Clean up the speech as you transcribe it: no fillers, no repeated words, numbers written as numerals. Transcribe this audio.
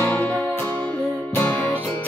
Down it, crashing.